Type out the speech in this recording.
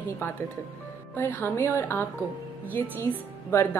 नहीं पाते थे। पर हमें और आपको ये चीज़ वरदान।